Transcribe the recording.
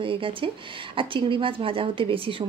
হয়ে গেছে। আর চিংড়ি মাছ ভাজা হতে বেশি সময়।